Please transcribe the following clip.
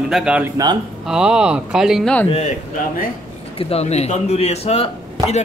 Garlic naan. 아, garlic naan. 네, 그다음에 그 다음에 tandoori에서.